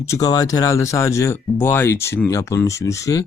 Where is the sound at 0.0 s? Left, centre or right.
Centre.